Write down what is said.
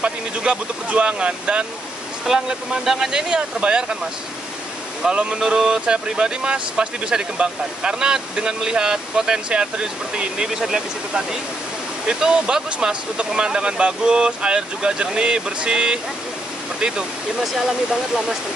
Tempat ini juga butuh perjuangan dan setelah ngeliat pemandangannya ini ya terbayarkan, Mas. Kalau menurut saya pribadi, Mas, pasti bisa dikembangkan. Karena dengan melihat potensi air terjun seperti ini, bisa dilihat di situ tadi, itu bagus, Mas, untuk pemandangan bagus, air juga jernih, bersih, seperti itu. Ya masih alami banget lah, Mas.